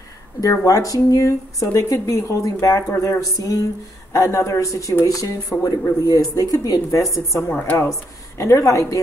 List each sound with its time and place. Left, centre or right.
0.4 s speech: left
7.5 s speech: left
8.4 s speech: left